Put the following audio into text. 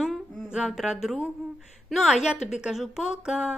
Завтра другу. Ну, а я тобі кажу пока.